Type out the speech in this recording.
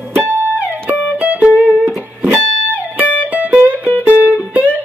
(no speech)